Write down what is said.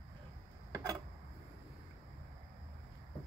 (no speech)